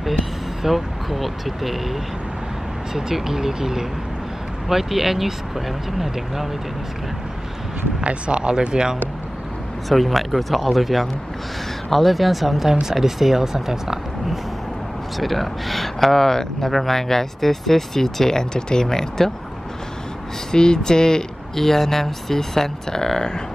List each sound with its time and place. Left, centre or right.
0.0 s speech: centre
2.9 s speech: centre
8.0 s speech: right
9.8 s speech: centre
15.1 s speech: centre
20.5 s speech: left